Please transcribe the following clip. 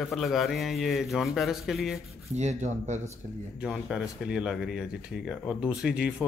Paper लगा रहे हैं ये जॉन पेरिस के लिए? ये जॉन पेरिस के लिए। जॉन पेरिस के लिए लग रही है जी, ठीक है। और दूसरी G4।